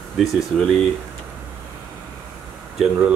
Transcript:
This is really general.